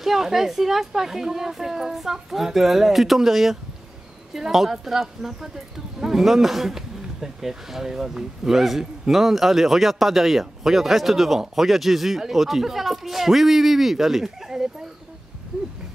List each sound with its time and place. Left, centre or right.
0.0 s a man's voice: centre